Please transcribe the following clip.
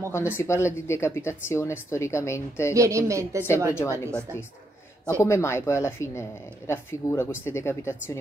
Quando si parla di decapitazione storicamente viene in mente sempre Giovanni Battista. Ma come mai poi alla fine raffigura queste decapitazioni?